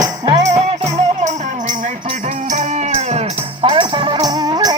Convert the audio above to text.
நாளை தினம் ஒன்று நினைத்திடுங்கள். அரசவர்.